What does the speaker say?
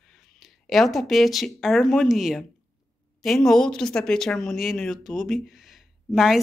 É o tapete Harmonia. Tem outros tapetes Harmonia no YouTube, mas